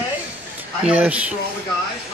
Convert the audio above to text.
Yes.